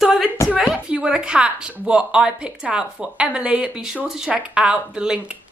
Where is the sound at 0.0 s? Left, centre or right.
Centre.